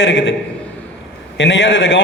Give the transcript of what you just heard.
இருக்குது. என்னைக்காவது இதை.